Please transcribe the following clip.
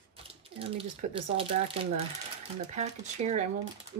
And let me just put this all back in the package here, and we'll